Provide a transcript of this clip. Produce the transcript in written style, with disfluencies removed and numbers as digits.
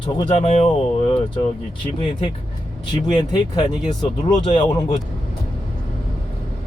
저거잖아요. 저기 give and take, give and take 아니겠어? 눌러줘야 오는 거.